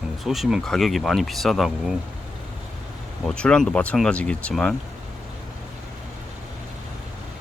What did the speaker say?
소심은 가격이 많이 비싸다고. 뭐 춘란도 마찬가지겠지만.